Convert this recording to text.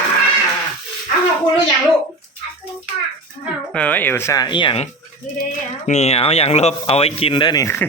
เอา ขอบคุณหรือยังลูก เออ เอลซ่า อีหยัง นี่เด้ นี่ เอายางลบ เอาไว้กินเด้อนี่